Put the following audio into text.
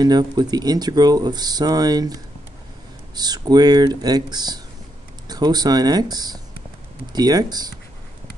End up with the integral of sine squared x cosine x dx.